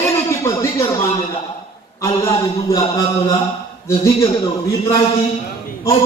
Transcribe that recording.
کې په ذکر باندې ده. الله دې موږ تاسو له د ذکر توفیق راکړي. او.